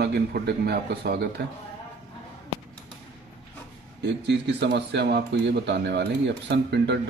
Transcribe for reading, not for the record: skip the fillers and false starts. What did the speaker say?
Infotech में आपका स्वागत है। एक चीज़ की समस्या हम आपको ये बताने वाले हैं कि एप्सन प्रिंटर